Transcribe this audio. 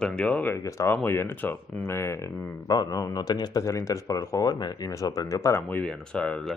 Sorprendió que estaba muy bien hecho. Vamos, no tenía especial interés por el juego y me sorprendió para muy bien. O sea, la